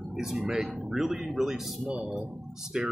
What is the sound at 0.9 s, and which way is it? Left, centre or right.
Speech, centre.